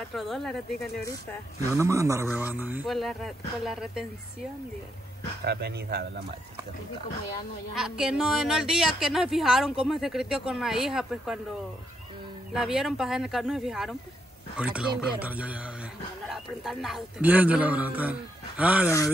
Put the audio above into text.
$4, dígale ahorita. Yo no me voy a andar huevando a mí. Por la retención, dígale. Está bien y sabe la macha. Como ya no. Ah, que no el día que no se fijaron cómo se critió con la hija, pues cuando la vieron pasar en el carro, no se fijaron, pues. Ahorita le voy a preguntar yo ya. No, no le voy a preguntar nada a usted. Bien, yo le voy a preguntar. Ah, ya me